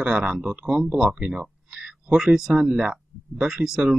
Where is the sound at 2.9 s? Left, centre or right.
Centre.